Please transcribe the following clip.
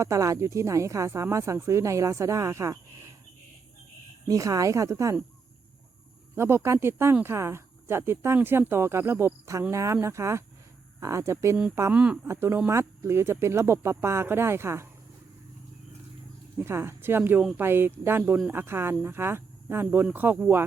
ตลาดอยู่ที่ไหนค่ะ สามารถสั่งซื้อใน Lazada ค่ะ มีขายค่ะทุกท่าน ระบบการติดตั้งค่ะ จะติดตั้งเชื่อมต่อกับระบบถังน้ำนะคะ อาจจะเป็นปั๊มอัตโนมัติ หรือจะเป็นระบบประปาก็ได้ค่ะ นี่ค่ะ เชื่อมโยงไปด้านบนอาคารนะคะ ด้านบนคอกวัว